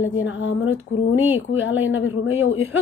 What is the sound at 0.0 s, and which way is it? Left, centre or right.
Speech, left.